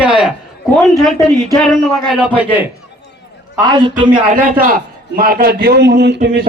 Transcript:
आहे. कोण झालं तरी विचारून वागायला पाहिजे. आज तुम्ही आल्याचा माझा देव म्हणून तुम्ही.